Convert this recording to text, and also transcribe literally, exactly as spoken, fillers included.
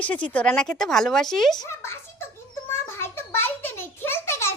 এসেছি, তোরা না খেতে ভালোবাসিস? হ্যাঁ বাসি তো, কিন্তু মা ভাই তো বাড়িতে নেই, খেলতে গেছে।